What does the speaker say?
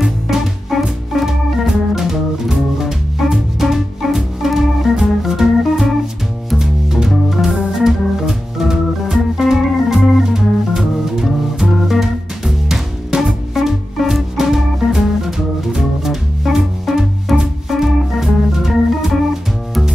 (no speech)